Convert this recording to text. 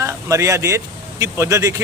मर्यादेत ती पदं देखील.